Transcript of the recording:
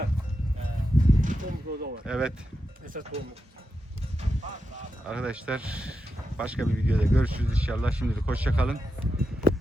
Tohum o da var. Evet. Esas tohum. Arkadaşlar, başka bir videoda görüşürüz inşallah. Şimdilik hoşça kalın.